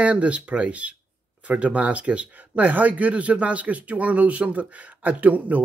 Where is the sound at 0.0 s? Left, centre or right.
Right.